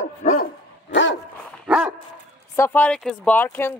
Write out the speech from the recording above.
Safarik is barking.